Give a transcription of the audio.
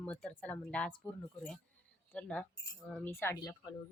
मग तर चला म्हणलं आज पूर्ण करूया. तर ना मी साडीला फॉल.